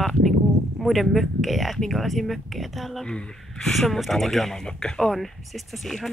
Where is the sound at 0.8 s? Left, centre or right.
Centre.